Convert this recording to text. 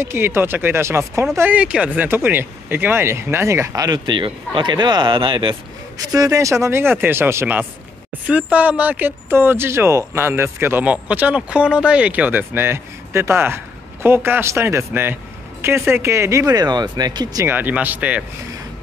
駅到着いたします。国府台駅はですね、特に駅前に何があるっていうわけではないです。普通電車のみが停車をします。スーパーマーケット事情なんですけども、こちらの国府台駅をですね、出た高架下にですね、京成系リブレのですね、キッチンがありまして、